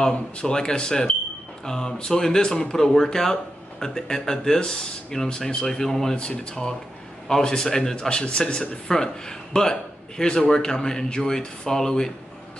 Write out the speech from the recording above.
So like I said, so in this, I'm gonna put a workout at this, you know what I'm saying? So if you don't want to see the talk, obviously I should have said this at the front, but here's a workout. I'm gonna enjoy it, follow it.